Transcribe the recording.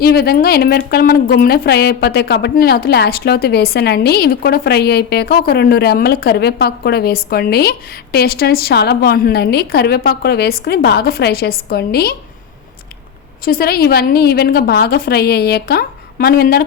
ఈ విధంగా ఎండుమిరపకాయలు మనకు గుమ్మనే ఫ్రై అయిపోతాయి కాబట్టి నేను అయితే లాస్ట్లో అయితే వేసానండి. ఇవి కూడా ఫ్రై అయిపోయాక ఒక 2 రెమ్మల కరివేపాకు కూడా వేసుకోండి. టేస్ట్ అనేది చాలా బాగుంటుందండి. కరివేపాకు కూడా వేసుకుని బాగా ఫ్రై చేసుకోండి. చూసారా, ఇవన్నీ ఈవెన్గా బాగా ఫ్రై అయ్యాక మనం ఇందాక